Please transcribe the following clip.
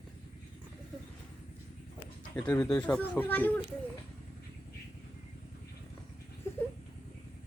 এটার ভিতরে সব শক্তি। পানি উঠতেছে।